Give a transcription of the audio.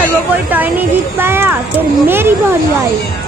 वो कोई टॉय नहीं जीत पाया। फिर मेरी बारी आई।